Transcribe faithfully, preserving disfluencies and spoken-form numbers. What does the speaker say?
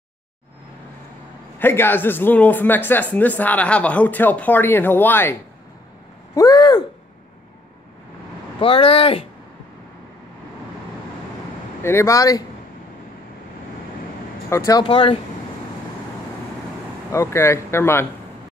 Hey guys, this is Luna from X S, and this is how to have a hotel party in Hawaii. Woo! Party! Anybody? Hotel party? Okay, never mind.